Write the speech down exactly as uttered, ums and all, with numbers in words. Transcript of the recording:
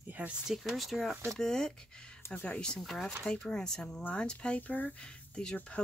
You have stickers throughout the book. I've got you some graph paper and some lined paper. These are